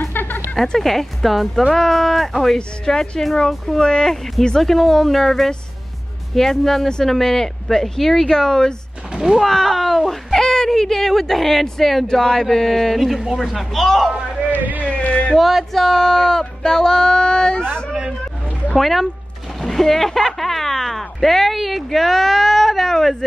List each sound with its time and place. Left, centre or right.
0.1 s music: left
0.7 s speech: centre
9.1 s speech: centre
9.4 s speech: centre
10.4 s speech: centre
14.1 s a sound: centre
14.5 s a sound: right
14.8 s a sound: left
15.3 s speech: centre
15.8 s speech: centre
18.8 s speech: centre